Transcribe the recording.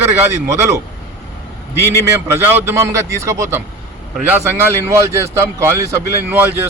కాదు, ఇది మొదలు. దీన్ని మేము ప్రజా ఉద్యమంగా తీసుకుపోతాం. ప్రజా సంఘాలు ఇన్వాల్వ్ చేస్తాం, కాలనీ సభ్యులను ఇన్వాల్వ్ చేస్తాం.